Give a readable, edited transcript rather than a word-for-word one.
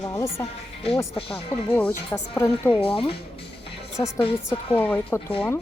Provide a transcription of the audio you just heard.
Ось така футболочка з принтом. Це 100% котон.